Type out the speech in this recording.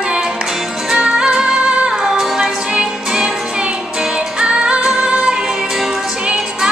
Now my strength in pain, and I will change my.